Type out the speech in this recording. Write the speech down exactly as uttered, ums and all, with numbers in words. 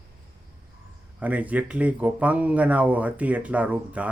અને જેટલી ગોપાંગનાઓ હતી એટલા રૂપ ધારણ.